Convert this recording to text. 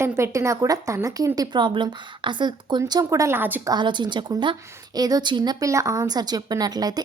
పెట్టినా కూడా తనకేంటి ప్రాబ్లం? అసలు కొంచెం కూడా లాజిక్ ఆలోచించకుండా ఏదో చిన్నపిల్ల ఆన్సర్ చెప్పినట్లయితే.